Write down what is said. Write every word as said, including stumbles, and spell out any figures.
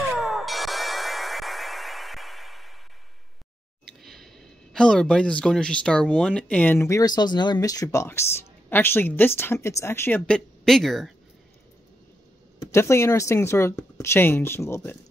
Hello everybody, this is Golden Yoshi Star one, and we have ourselves another mystery box. Actually, this time it's actually a bit bigger. Definitely interesting sort of change a little bit.